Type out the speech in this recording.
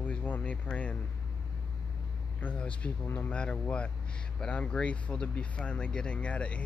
Always want me praying for those people no matter what. But I'm grateful to be finally getting out of.